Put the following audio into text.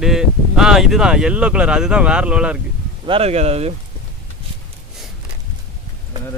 இதுதான் yellow colour, அதுதான் வேற லெவலாக இருக்குது. வேற இருக்கா ஏதாவது?